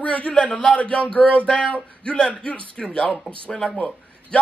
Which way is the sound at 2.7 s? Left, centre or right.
Left.